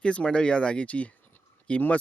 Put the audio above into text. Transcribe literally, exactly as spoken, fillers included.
नक्कीच मंडळी, या जागेची किंमत.